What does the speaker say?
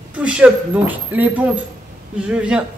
Push-up, donc les pompes, je viens.